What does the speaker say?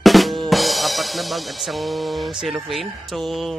So, apat na bag at isang cellophane. So,